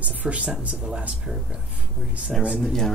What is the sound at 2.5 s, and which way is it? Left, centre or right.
Speech, centre.